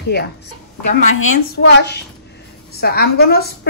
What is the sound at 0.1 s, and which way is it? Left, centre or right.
A woman's voice, left.